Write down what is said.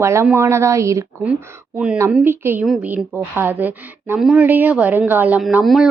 வளமானதாக இருக்கும். உன் நம்பிக்கையும் வீண் போகாது. நம்மளுடைய வருங்காலம்.